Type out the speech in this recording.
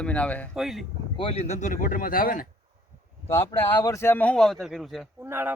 જમીન આવે છે? કોયલી. કોયલી ધંધુની બોર્ડરમાંથી આવે ને. તો આપણે આ વર્ષે આમાં શું વાવેતર કર્યું છે? ઉનાળા.